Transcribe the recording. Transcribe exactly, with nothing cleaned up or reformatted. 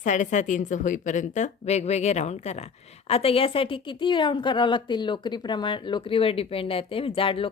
साडेसात इंच होईपर्यंत वेगवेगळे राऊंड करा. आता यासाठी किती राऊंड करावं लागतील, लोकरीप्रमाण लोकरीवर डिपेंड आहे ते. जाड लोक.